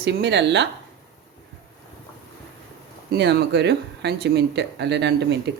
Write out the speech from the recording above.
സിമ്മിലല്ല. ഇനി നമുക്കൊരു 5 മിനിറ്റ് അല്ല 2 മിനിറ്റ്.